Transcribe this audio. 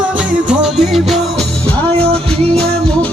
ভৰিব আয়তীয়ে মোক।